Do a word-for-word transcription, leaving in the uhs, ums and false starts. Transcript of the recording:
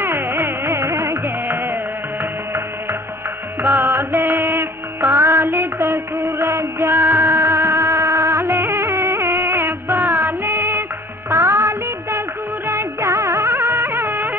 ಬಾಲೆ ಪಾಲಿತ ಸುರಜಾಲೆ, ಬಾಲೆ ಪಾಲಿತ ಸುರಜಾಲೆ.